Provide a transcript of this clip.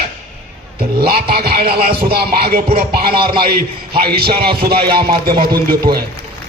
तर लाता घालायला सुद्धा मागे पुढे पाहणार नाही, हा इशारा सुद्धा या माध्यमातून देतोय.